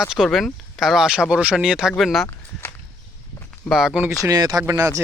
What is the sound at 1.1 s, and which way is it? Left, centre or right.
Speech, centre.